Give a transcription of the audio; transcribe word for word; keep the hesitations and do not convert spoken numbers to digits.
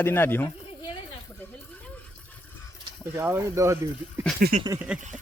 ના દી હું. પછી આવે દસ દિવસ.